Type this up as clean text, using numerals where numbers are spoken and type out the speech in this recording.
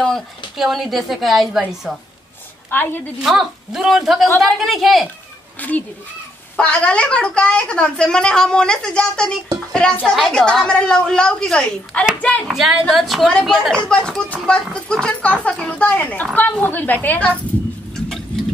केवनी देशे के आइल बाड़ी स। आइए दीदी। हां, दूर और धके उतारे के नहीं खे। दी दीदी। पागले बड़ू का एकदम से, मने हम होने से जात नहीं रास्ता देखे तो हमरा लौ की गई। अरे जाए दीदी। जाए दो, छोड़ मने बढ़ के बस कुछ बस कुछ कर सकेलु त एने। अब कम हो गइल बाटे।